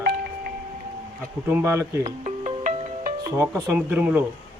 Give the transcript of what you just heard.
ఆ కుటుంబాలకి శోక సముద్రంలో.